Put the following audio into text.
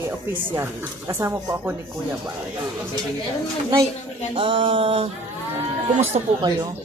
Official. Kasama po ako ni Kuya Val. Nay, kumusta po kayo?